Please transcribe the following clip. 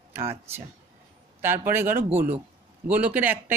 আচ্ছা, তারপরে ধরো গোলক, গোলকের একটাই।